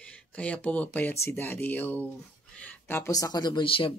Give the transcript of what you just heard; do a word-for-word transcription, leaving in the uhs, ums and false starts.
Kaya pumapayat si Daddy O. Tapos ako naman, syempre,